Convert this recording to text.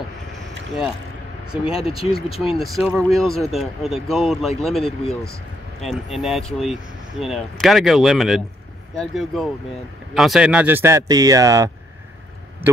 Yeah. So we had to choose between the silver wheels or the gold, like limited wheels, and naturally, you know. Got to go limited. Yeah. Got to go gold, man. I'm saying not just that, the